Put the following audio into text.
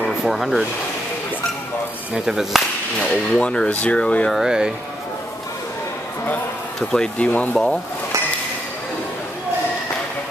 Over 400. You have to have a 1 or a 0 ERA to play D1 ball.